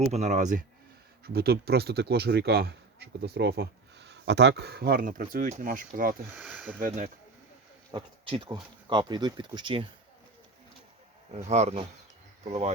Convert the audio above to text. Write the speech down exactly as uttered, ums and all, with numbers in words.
Групи наразі. Щоб то просто текло, що ріка, що катастрофа. А так гарно працюють, нема що казати. Тут видно, як так чітко каплі йдуть під кущі. Гарно поливають.